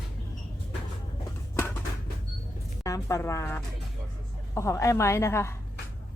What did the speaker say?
น้ำปลาร้า เอาของไอ้ไม้นะคะ